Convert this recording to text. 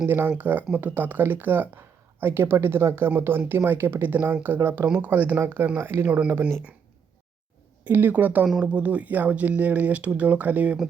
ದಿನಾಂಕ ಮತ್ತು ತಾತ್ಕಾಲಿಕ ಆಯ್ಕೆ ಪಟ್ಟಿ ದಿನಾಂಕ ಮತ್ತು ಅಂತಿಮ ಆಯ್ಕೆ ಪಟ್ಟಿ ದಿನಾಂಕಗಳ ಪ್ರಮುಖವಾದ ದಿನಾಂಕಗಳನ್ನು ಇಲ್ಲಿ ನೋಡೋಣ ಬನ್ನಿ. ಇಲ್ಲಿ ಕೂಡ ತಾವು ನೋಡ್ಬೋದು ಯಾವ ಜಿಲ್ಲೆಗಳಲ್ಲಿ ಎಷ್ಟು ಹುದ್ದೆಗಳು ಖಾಲಿ ಇವೆ. ಮತ್ತು.